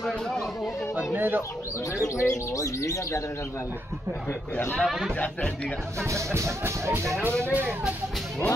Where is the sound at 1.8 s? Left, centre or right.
Left.